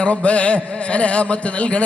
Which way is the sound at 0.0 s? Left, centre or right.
Left.